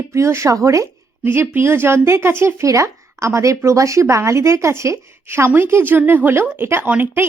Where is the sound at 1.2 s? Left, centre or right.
Right.